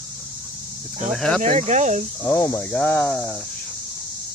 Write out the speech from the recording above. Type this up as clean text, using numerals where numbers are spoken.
It's gonna happen. And there it goes. Oh my gosh.